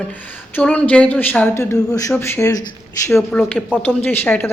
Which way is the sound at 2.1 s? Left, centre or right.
Left.